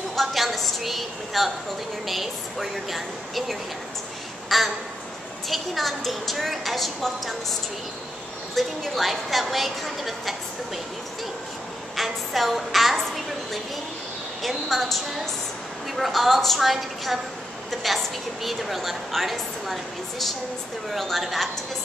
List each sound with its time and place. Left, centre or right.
0.1 s a woman's voice: centre
8.5 s a woman's voice: centre
12.0 s music: centre
14.4 s a woman's voice: centre